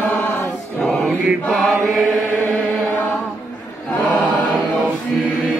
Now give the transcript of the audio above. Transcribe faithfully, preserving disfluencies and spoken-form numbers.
Κι όλη η παρέα. Καλώς.